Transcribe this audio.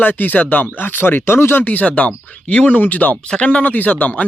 తీసేద్దాం, సారీ తనూజాని తీసేద్దాం, ఈవిడ్ని ఉంచుదాం, సెకండ్ అన్న తీసేద్దాం అని.